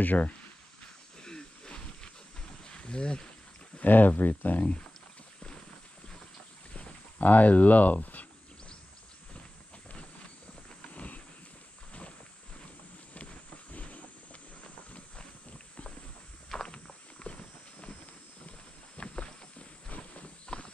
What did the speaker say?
Treasure. Yeah. Everything. I love.